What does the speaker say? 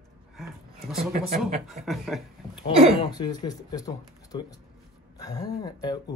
¿Qué pasó? ¿Qué pasó? Oh, no, sí, es que esto.